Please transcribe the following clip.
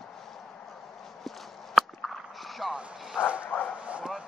Shot.